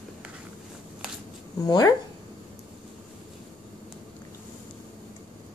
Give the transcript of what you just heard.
More.